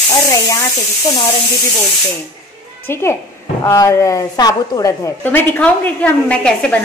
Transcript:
और रैयास है जिसको नौरंगी भी बोलते हैं, ठीक है, और साबुत उड़द है। तो मैं दिखाऊंगी कि मैं कैसे बना।